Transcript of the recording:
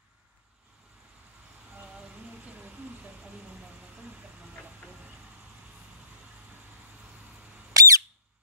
Ini cek itu bisa kali nomor tu bisa nomor aku.